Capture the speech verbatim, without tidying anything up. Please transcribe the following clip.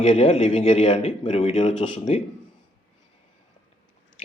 Area, living area అండి మీరు వీడియోలో చూస్తుంది.